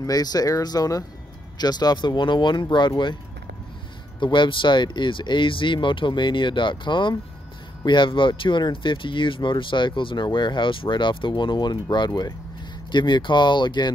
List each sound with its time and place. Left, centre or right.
0.0 s speech: left
4.2 s speech: left
12.1 s speech: left
12.9 s speech: left